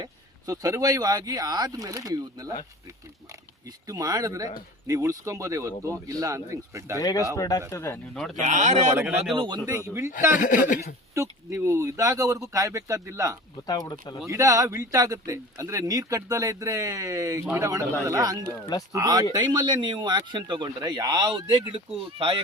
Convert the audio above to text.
So survive ಆಗಿ ಆದ್ಮೇಲೆ ನೀವು ಇದನ್ನೆಲ್ಲ ಟ್ರೀಟ್ಮೆಂಟ್ ಮಾಡಿ. ಇಷ್ಟು ಮಾಡಿದ್ರೆ ನೀವು ಉಳಿಸ್ಕೊಂಬೋದೇ ಹೊರತು ಇಲ್ಲ ಅಂದ್ರೆ ಹಿಂಗ್ ಸ್ಪ್ರೆಡ್ ಬೇಗ ಸ್ಪ್ರೆಡ್ ಆಗ್ತದೆ, ನೀವು ನೋಡ್ತಾ ಯಾರ್ಯಾರು ಮೊದಲು ಒಂದೇ ವಿಲ್ಟ್ ಆಗುತ್ತೆ ಅದು. ಇಷ್ಟು ನೀವು ಇದಾಗವರೆಗೂ ಕಾಯ್ಬೇಕಾದಿಲ್ಲ. ಗೊತ್ತಾಗ್ಬಿಡುತ್ತಲ್ಲ. ಗಿಡ ವಿಲ್ಟ್ ಆಗುತ್ತೆ ಅಂದ್ರೆ ನೀರ್ ಕಟ್ಟದಲ್ಲೇ ಇದ್ರೆ ಗಿಡ ಒಣಗುತ್ತಲ್ಲ, ಹಂಗ. ಪ್ಲಸ್ ಆ ಟೈಮಲ್ಲೇ ನೀವು ಆಕ್ಷನ್ ತಗೊಂಡ್ರೆ ಯಾವುದೇ ಗಿಡಕ್ಕೂ ಸಾಯ.